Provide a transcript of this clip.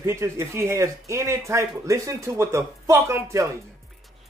Pictures, if she has any type of, listen to what the fuck I'm telling you.